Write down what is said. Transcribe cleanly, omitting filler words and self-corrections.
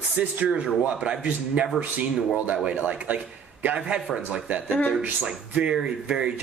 Sisters or what, but I've just never seen the world that way. To like I've had friends like that, that they're just like very, very.